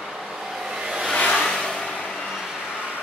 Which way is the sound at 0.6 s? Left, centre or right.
Centre.